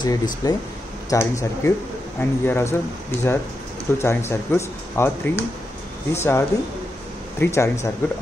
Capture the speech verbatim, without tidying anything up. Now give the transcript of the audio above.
A display, charging circuit, and here also these are two charging circuits or three. These are the three charging circuit.